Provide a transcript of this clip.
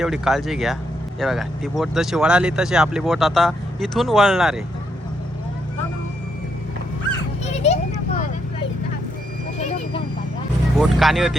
एवढी काळजी घ्या. हे बघा, ती बोट जशी वळाली तशी आपली बोट आता इथून वळणार आहे. बोट कानी होती.